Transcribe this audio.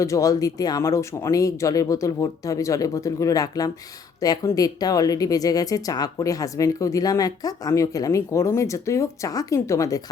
জল দিতে, আমারও অনেক জলের বোতল ভরতে হবে, জলের বোতলগুলো রাখলাম। তো এখন 1:30 অলরেডি বেজে গেছে। চা করে হাজব্যান্ডকেও দিলাম এক কাপ, আমিও খেলাম। এই গরমে যতই হোক চা কিন্তু আমাদের।